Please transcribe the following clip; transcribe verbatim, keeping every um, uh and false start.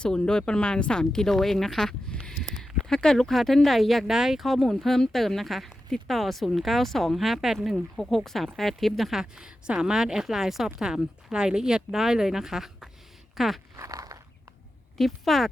ศูนย์โดยประมาณ สาม กิโลเองนะคะ ถ้าเกิดลูกค้าท่านใดอยากได้ข้อมูลเพิ่มเติมนะคะ ติดต่อ ศูนย์ เก้า สอง ห้า แปด หนึ่ง หก หก สาม แปด ทิปนะคะ สามารถ add ไลน์สอบถามรายละเอียดได้เลยนะคะ ค่ะ ทิปฝาก